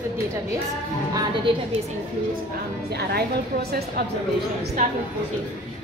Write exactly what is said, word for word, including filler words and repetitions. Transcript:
The database. Uh, the database includes um, the arrival process, observation, staff reporting.